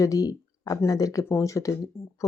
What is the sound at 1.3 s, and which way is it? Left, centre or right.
Speech, left.